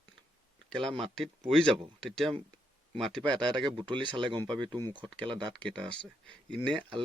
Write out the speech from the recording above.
কেলা মাটিত পৰি যাব, তেতিয়া মাটিৰ পৰা এটা এটাকৈ বুটলি চালে গম পাবি তোৰ মুখত কেলা দাঁত কেইটা আছে। এনেই।